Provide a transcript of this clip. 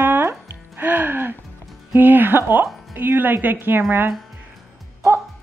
Yeah. Oh, you like that camera? Oh.